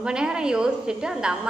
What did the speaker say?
ரொம்ப நேரம் யோசிச்சுட்டு அந்த அம்மா.